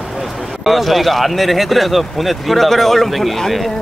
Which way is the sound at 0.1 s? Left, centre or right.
Centre.